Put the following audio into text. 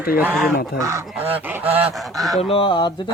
ইয়ে থাকে মাথায়। এটা হলো আর যেটা।